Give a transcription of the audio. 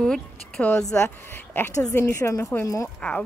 Good, 'cause একটা জিনিসও আমি কইমু,